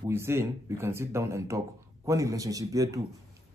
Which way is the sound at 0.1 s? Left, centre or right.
Centre.